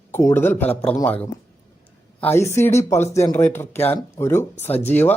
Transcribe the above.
കൂടുതൽ ഫലപ്രദമാകും. ICD pulse generator can ഒരു സജീവ